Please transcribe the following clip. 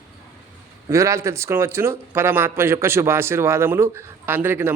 వివరాలు తెలుసుకోవచ్చును. పరమాత్మ యొక్క శుభాశీర్వాదములు అందరికీ.